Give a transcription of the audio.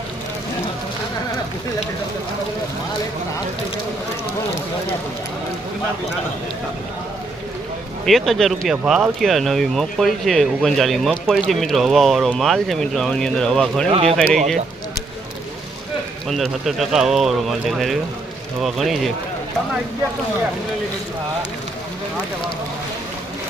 1000 રૂપિયા ભાવ છે. આ નવી મગફળી છે, 39 મગફળી છે મિત્રો. હવાવાળો માલ છે મિત્રો. આની અંદર હવા ઘણી દેખાઈ રહી છે. 15-17% હવાવાળો માલ દેખાઈ રહ્યો, હવા ઘણી છે.